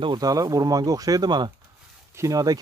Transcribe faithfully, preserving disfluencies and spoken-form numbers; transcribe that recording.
O'rtoqlar, o'rmonga o'xshaydi mana. Kinoda.